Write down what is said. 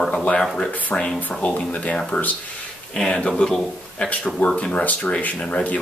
Elaborate frame for holding the dampers and a little extra work in restoration and regulation.